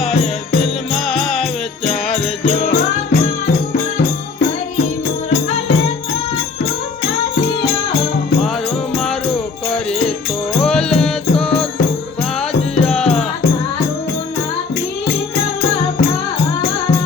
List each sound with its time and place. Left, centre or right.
0.6 s music: centre
2.1 s music: left
9.0 s music: centre
10.6 s music: centre
12.7 s music: centre